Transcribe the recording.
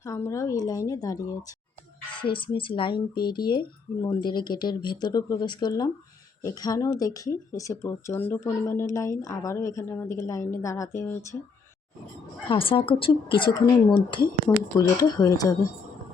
আমরাও এই লাইনে দাঁড়িয়ে আছি। শেষমেশ লাইন পেরিয়ে মন্দিরের গেটের ভেতরেও প্রবেশ করলাম। এখানেও দেখি এসে প্রচণ্ড পরিমাণে লাইন, আবারও এখানে আমাদেরকে লাইনে দাঁড়াতে হয়েছে। আশা করছি কিছুক্ষণের মধ্যেই আমাদের পুজোটা হয়ে যাবে।